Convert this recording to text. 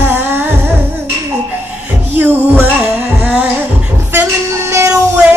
You are feeling a little way.